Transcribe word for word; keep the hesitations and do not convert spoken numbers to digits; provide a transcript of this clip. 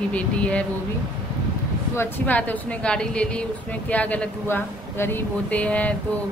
बेटी है वो भी, तो अच्छी बात है उसने गाड़ी ले ली, उसमें क्या गलत हुआ। गरीब होते हैं तो।